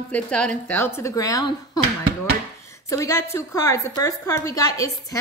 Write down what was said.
Flipped out and fell to the ground. Oh my Lord. So we got two cards. The first card we got is